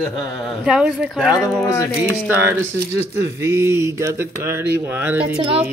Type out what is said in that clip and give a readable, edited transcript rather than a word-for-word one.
That was the card. The other one was a V-Star. This is just a V. He got the card he wanted. That's an